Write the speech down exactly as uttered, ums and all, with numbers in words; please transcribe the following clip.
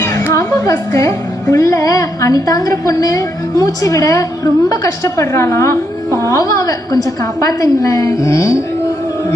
ஆமா பாஸ்கர், உள்ள அனிதாங்கிற பொண்ணு மூச்சு விட ரொம்ப கஷ்டப்படுறாளாம். பாவம் அவ, கொஞ்சம் காப்பாத்துங்களேன். ம்.